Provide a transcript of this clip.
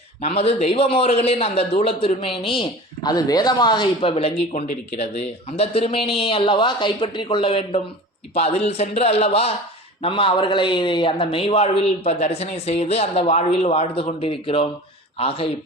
நமது தெய்வம் அவர்களின் அந்த தூள திருமேனி அது வேதமாக இப்ப விளங்கி கொண்டிருக்கிறது. அந்த திருமேனியை அல்லவா கைப்பற்றி கொள்ள வேண்டும். இப்ப அதில் சென்று அல்லவா நம்ம அவர்களை அந்த மெய்வாழ்வில் இப்ப தரிசனம் செய்து அந்த வாழ்வில் வாழ்ந்து கொண்டிருக்கிறோம். ஆக.